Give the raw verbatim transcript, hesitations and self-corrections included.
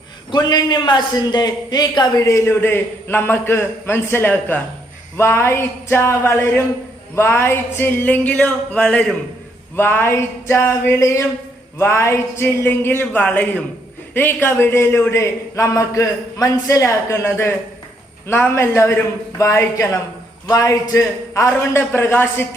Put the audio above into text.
കുഞ്ഞുണ്ണി മാഷിന്റെ ഈ കവിതയിലൂടെ നമുക്ക് മനസ്സിലാക്കാം, വായിച്ചാ വളരും, വായിച്ചില്ലെങ്കിലോ വളരും, വായിച്ചാ വിളയും, വായിച്ചില്ലെങ്കിൽ വളയും. ഈ കവിതയിലൂടെ നമുക്ക് മനസ്സിലാക്കുന്നത് നാം എല്ലാവരും വായിക്കണം, വായിച്ച് അറിവിന്റെ പ്രകാശത്തിൽ.